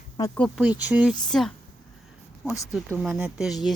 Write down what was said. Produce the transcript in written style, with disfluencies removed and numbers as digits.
Накопичуються. Ось тут у мене теж є.